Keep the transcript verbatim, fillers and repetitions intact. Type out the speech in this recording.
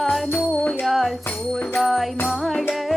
நோயால் சோர்வாய் மாள.